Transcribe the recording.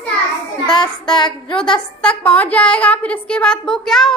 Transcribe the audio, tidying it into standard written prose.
10 तक। जो 10 तक पहुंच जाएगा फिर इसके बाद वो क्या?